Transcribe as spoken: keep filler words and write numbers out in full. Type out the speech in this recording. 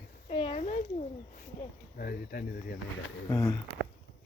হ্যাঁ।